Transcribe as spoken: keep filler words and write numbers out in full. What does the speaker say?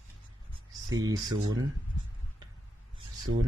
สี่ศูนย์ ศูนย์